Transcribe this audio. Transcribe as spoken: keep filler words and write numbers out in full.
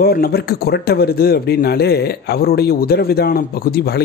ஒரு நபருக்கு குரட்டை வருது அப்படின்னாலே அவருடைய உதரவிதானம் பகுதி பல.